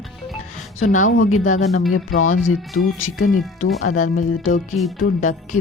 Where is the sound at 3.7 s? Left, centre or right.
Left.